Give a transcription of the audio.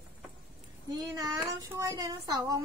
นี่นะเราช่วยไดโนเสาร์ออก